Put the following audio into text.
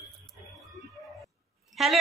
Hello.